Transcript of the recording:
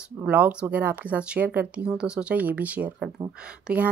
Vlogs वगैरह आपके साथ शेयर करती हूँ, तो सोचा ये भी शेयर कर दूँ। तो यहाँ।